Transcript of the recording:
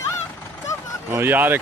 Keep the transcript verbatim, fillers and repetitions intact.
O, Jarek.